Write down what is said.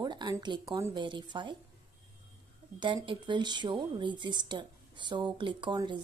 And click on verify. Then it will show register. So click on register.